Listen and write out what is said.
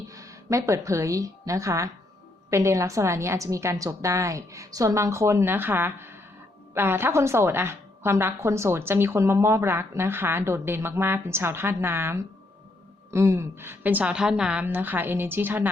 ไม่เปิดเผยนะคะ เป็นเดนลักษณะนี้อาจจะมีการจบได้ ส่วนบางคนนะคะ ถ้าคนโสดอะความรักคนโสดจะมีคนมามอบรักนะคะ โดดเด่นมากๆ เป็นชาวธาตุน้ำเป็นชาวธาตุน้ำนะคะ energy ธาตุน้ำ